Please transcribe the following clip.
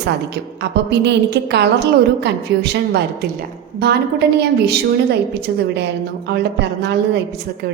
സാധിക്കും. അപ്പോൾ പിന്നെ എനിക്ക് കളറിലൊരു കൺഫ്യൂഷൻ വരത്തില്ല. ഭാനുക്കുട്ടന് ഞാൻ വിഷുവിന് തയ്പ്പിച്ചത് ഇവിടെയായിരുന്നു. അവളുടെ പിറന്നാളിന് തയ്പ്പിച്ചതൊക്കെ.